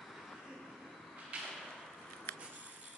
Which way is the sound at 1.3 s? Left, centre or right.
Right.